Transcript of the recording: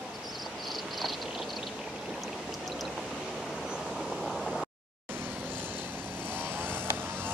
(no speech)